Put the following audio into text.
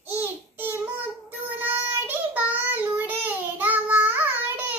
ఇట్టి ముద్దులాడి బాలుడేడవాడే.